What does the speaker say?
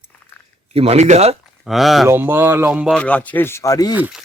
কি মানিকদা, হ্যাঁ, লম্বা লম্বা গাছের সারি।